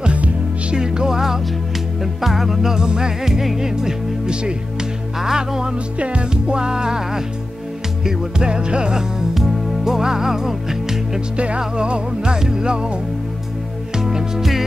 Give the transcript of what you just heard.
She'd go out and find another man. You see, I don't understand why he would let her go out and stay out all night long and still.